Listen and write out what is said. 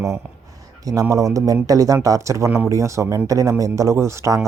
நம்மளை வந்து மென்டலி தான் டார்ச்சர் பண்ண முடியும். ஸோ மென்டலி நம்ம எந்த அளவுக்கு ஸ்ட்ராங்காக.